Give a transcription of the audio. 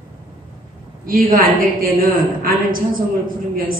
이해가 안 될 때는 아는 찬송을 부르면서.